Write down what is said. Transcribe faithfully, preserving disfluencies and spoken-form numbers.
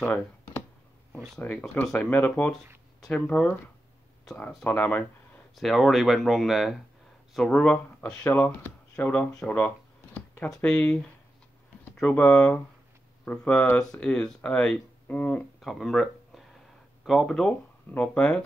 So, what's say? I was going to say Metapod, Tempo, that's Dynamo. See, I already went wrong there. Zorua, Ashella, Shelda, Shelda, Caterpie, Drilbur, Reverse is a, mm, can't remember it, Garbodor, not bad.